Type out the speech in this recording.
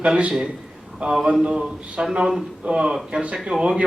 ಕಲಿಸಿ ಒಂದು ಸಣ್ಣ ಒಂದು ಕೆಲಸಕ್ಕೆ ಹೋಗಿ.